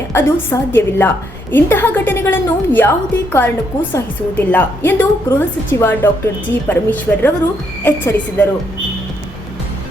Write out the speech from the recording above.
ಅದು ಸಾಧ್ಯವಿಲ್ಲ. ಇಂತಹ ಘಟನೆಗಳನ್ನು ಯಾವುದೇ ಕಾರಣಕ್ಕೂ ಸಹಿಸುವುದಿಲ್ಲ ಎಂದು ಗೃಹ ಸಚಿವ ಡಾಕ್ಟರ್ ಜಿ ಪರಮೇಶ್ವರ್ ರವರು ಎಚ್ಚರಿಸಿದರು.